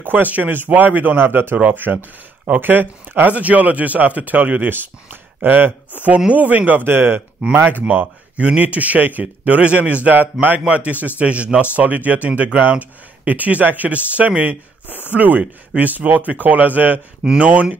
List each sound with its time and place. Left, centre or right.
0.0 s speech: right
6.0 s speech: right
6.9 s a man's voice: right
17.2 s speech: centre
17.5 s a man's voice: right